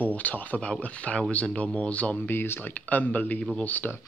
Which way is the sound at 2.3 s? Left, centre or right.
Left.